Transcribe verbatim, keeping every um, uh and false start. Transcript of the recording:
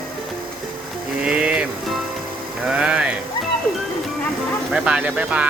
ทีม เฮ้ย bye bye เลย bye bye.